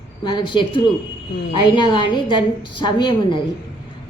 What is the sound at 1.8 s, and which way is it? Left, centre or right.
A woman's voice, left.